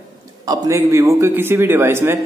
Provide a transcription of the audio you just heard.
अपने वीवो के किसी भी डिवाइस में।